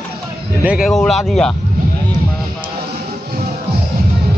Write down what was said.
देख एगो उड़ा दिया।